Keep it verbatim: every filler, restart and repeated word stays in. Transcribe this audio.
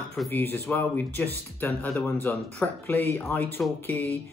App reviews as well. We've just done other ones on Preply, iTalki,